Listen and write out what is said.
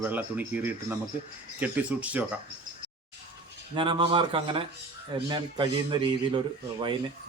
വെള്ള തുണി കീറിയിട്ട് നമുക്ക് കെട്ടി സൂക്ഷിച്ച് വെക്കാം. ഞാൻ അമ്മമാർക്ക് അങ്ങനെ എന്നാൽ കഴിയുന്ന രീതിയിലൊരു വൈന്.